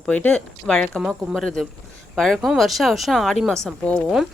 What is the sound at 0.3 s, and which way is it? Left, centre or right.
Speech, left.